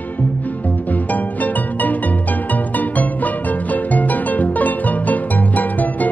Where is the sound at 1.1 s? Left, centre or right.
Left.